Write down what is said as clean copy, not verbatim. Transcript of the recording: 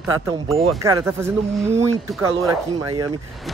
Tá tão boa. Cara, tá fazendo muito calor aqui em Miami.